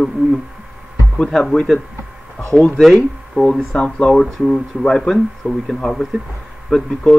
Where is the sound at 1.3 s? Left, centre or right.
Centre.